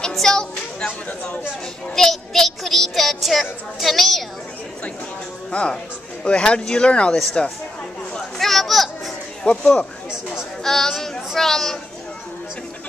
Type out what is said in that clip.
And so they could eat a tomato. Oh. Well, how did you learn all this stuff? From a book. What book? From.